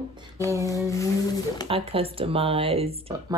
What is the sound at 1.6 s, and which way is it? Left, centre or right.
Speech, centre.